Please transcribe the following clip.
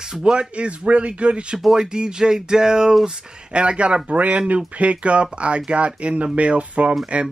What is really good? It's your boy DJ Delz, and I got a brand new pickup I got in the mail from